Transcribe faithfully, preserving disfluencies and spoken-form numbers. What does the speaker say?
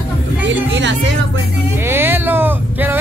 Y, y la ceja, pues. Elo, quiero ver.